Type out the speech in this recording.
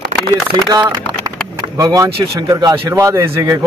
कि ये सीधा भगवान शिव शंकर का आशीर्वाद है इस जगह को।